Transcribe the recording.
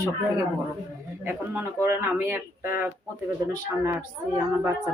সব থেকে বড়। এখন মনে করেন আমি একটা প্রতিবেদনের সামনে আসছি, আমার বাচ্চা।